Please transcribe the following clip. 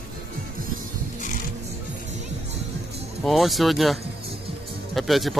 О, сегодня опять и